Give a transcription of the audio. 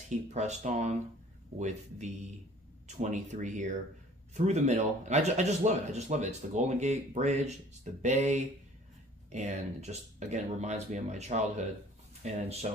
He pressed on with the 23 here through the middle, and I just love it. I just love it. It's the Golden Gate Bridge, it's the bay, and it just, again, reminds me of my childhood. And so